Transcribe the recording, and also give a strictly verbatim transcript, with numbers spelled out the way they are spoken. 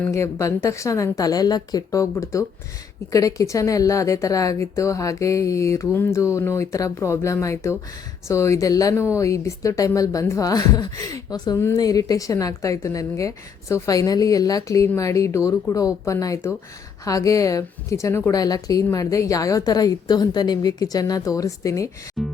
ನನಗೆ ಬಂದ ತಕ್ಷಣ ನಂಗೆ ತಲೆ ಎಲ್ಲ ಕೆಟ್ಟೋಗ್ಬಿಡ್ತು. ಈ ಕಡೆ ಕಿಚನ್ ಎಲ್ಲ ಅದೇ ಥರ ಆಗಿತ್ತು, ಹಾಗೆ ಈ ರೂಮ್ದು ಈ ಥರ ಪ್ರಾಬ್ಲಮ್ ಆಯಿತು. ಸೊ ಇದೆಲ್ಲನೂ ಈ ಬಿಸಿಲು ಟೈಮಲ್ಲಿ ಬಂದ್ವಾ, ಸುಮ್ಮನೆ ಇರಿಟೇಷನ್ ಆಗ್ತಾಯಿತ್ತು ನನಗೆ. ಸೊ ಫೈನಲಿ ಎಲ್ಲ ಕ್ಲೀನ್ ಮಾಡಿ ಡೋರು ಕೂಡ ಓಪನ್ ಆಯಿತು. ಹಾಗೆ ಕಿಚನು ಕೂಡ ಎಲ್ಲ ಕ್ಲೀನ್ ಮಾಡಿದೆ. ಯಾವ್ಯಾವ ಥರ ಇತ್ತು ಅಂತ ನಿಮಗೆ ಕಿಚನ್ನ ತೋರಿಸ್ತೀನಿ.